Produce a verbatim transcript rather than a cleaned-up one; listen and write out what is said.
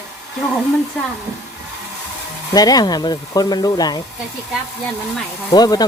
โจมมันสั่น ได้ได้หาคนมันดุหลาย กะสิกลับยันมันใหม่ค่ะ โอ้ยบ่ต้อง